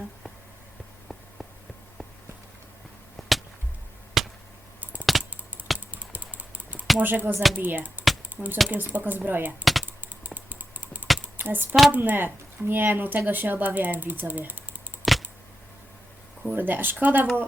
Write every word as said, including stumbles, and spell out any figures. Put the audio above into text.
Może go zabiję. Mam całkiem spoko zbroję. Ale spadnę! Nie, no tego się obawiałem, widzowie. Kurde, a szkoda, bo